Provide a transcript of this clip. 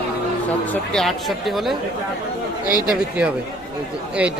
67 68 হলে এইটা বিক্রি হবে। এই যে এইটা।